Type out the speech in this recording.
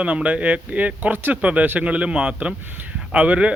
നമ്മുടെ കുറച്ച് പ്രദേശങ്ങളിൽ മാത്രം അവർ